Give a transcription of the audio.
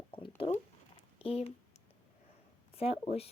Контуру. І це ось.